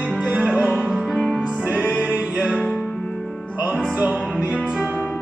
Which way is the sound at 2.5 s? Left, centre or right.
Centre.